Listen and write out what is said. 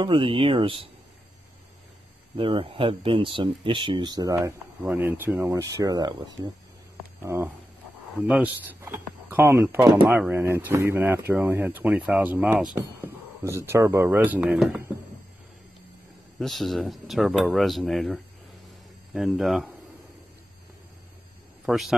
Over the years, there have been some issues that I run into, and I want to share that with you. The most common problem I ran into, even after I only had 20,000 miles, was a turboresonator. This is a turboresonator, and first time